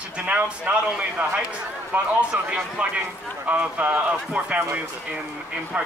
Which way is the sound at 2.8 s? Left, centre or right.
Centre.